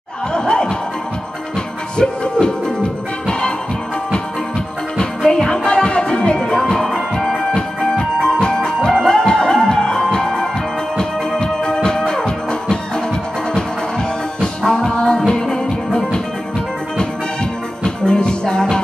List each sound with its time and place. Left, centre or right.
0.3 s music: left
2.4 s music: left
4.9 s music: centre
14.6 s music: centre
17.8 s music: left